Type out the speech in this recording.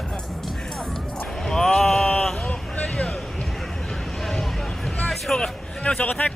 와. 저거, 형 저거 탈.